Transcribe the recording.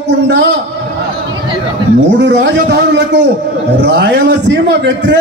మూడు రాజధానులకు రాయలసీమ వ్యతిరేక.